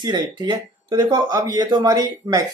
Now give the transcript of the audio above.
रही, ठीक है। तो देखो अब ये तो हमारी मैक्स।